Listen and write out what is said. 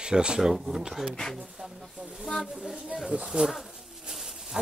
Сейчас я буду. Это сорт.